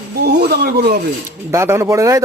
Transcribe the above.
বহু দামের গরু হবে। দাঁত এখনো পড়ে নাই।